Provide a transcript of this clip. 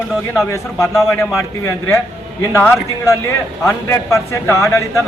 ಹೋಗಿ ನಾವು ಹೆಸರು ಬದಲಾವಣೆ ಮಾಡ್ತೀವಿ ಅಂದ್ರೆ ಇನ್ನು 6 ತಿಂಗಳಲ್ಲಿ 100% ಆಡಳಿತ.